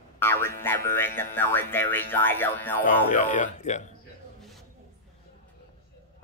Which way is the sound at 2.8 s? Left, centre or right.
Left.